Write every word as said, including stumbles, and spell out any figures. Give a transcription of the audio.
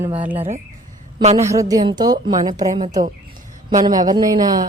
వాళ్ళారా, మన హృదయంతో, మన ప్రేమతో మనం ఎవరినైనా.